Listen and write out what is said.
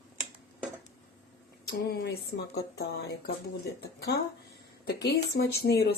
Ой, смакота, яка буде така, такий смачний.